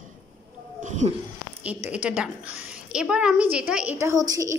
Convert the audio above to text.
এই তো এটা ডান। এবার আমি যেটা, এটা হচ্ছে।